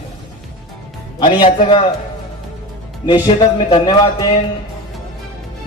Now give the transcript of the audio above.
आणि याचं निश्चितच मी धन्यवाद देईन.